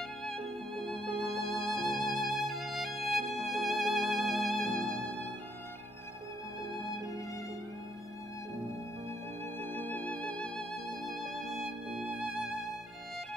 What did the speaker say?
(no speech)